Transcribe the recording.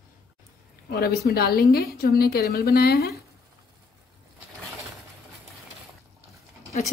और अब इसमें डाल लेंगे जो हमने कैरेमल बनाया है। अच्छे।